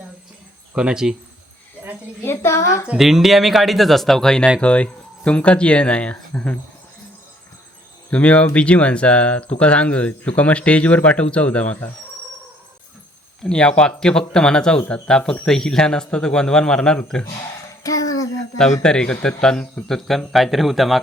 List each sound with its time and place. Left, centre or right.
0.7 s speech: centre
2.2 s speech: left
3.0 s speech: centre
4.6 s speech: left
8.1 s speech: left
13.4 s speech: centre
17.8 s a sound: left
18.5 s speech: centre